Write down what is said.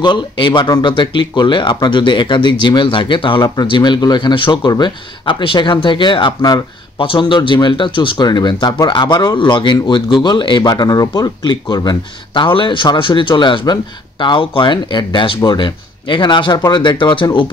Google এই বাটনটাতে click করলে আপনার যদি একাধিক জিমেল থাকে তাহলে আপনার জিমেলগুলো এখানে শো করবে। আপনি সেখান থেকে আপনার পছন্দের জিমেলটা চুজ করে নেবেন। তারপর আবারও log in with Google এই বাটনের ওপর ক্লিক করবেন, তাহলে সরাসরি চলে আসবেন টাও কয়েন এর ড্যাশবোর্ডে। এখানে আসার পরে দেখতে পাচ্ছেন উপরে।